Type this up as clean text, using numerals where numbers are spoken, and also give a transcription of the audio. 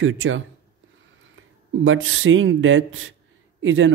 Future. But seeing death is an